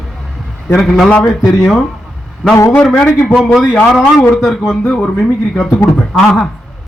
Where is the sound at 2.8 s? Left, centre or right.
Centre.